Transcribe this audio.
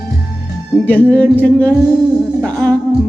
ยืนชะเง้อตาม